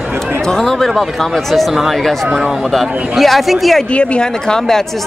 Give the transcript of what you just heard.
Talk a little bit about the combat system and how you guys went on with that. Yeah, I think the idea behind the combat system